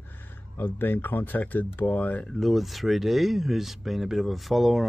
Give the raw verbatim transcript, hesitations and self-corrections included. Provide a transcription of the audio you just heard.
I've been contacted by Lured three D, who's been a bit of a follower.